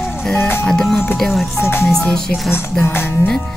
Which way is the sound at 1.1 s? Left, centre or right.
Centre.